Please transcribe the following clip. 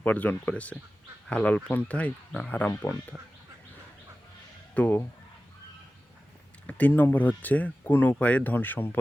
উপার্জন করেছে, হালাল পন্থায় না হারাম পন্থায়। তো 3 নম্বর হচ্ছে কোন উপায়ে ধন সম্পদ।